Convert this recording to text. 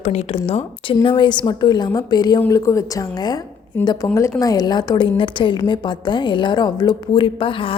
பண்ணிகிட்டு இருந்தோம். சின்ன வயசு மட்டும் இல்லாமல் பெரியவங்களுக்கும் வச்சாங்க. இந்த பொங்கலுக்கு நான் எல்லாத்தோட இன்னர் சைல்டுமே பார்த்தேன். எல்லாரும் அவ்வளோ பூரிப்பாக.